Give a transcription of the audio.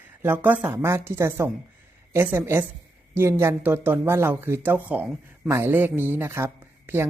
เราก็สามารถที่จะส่ง SMS ยืนยันตัวตนว่าเราคือเจ้าของหมายเลขนี้นะครับ เพียง